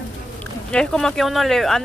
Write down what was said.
Es como que uno le anda.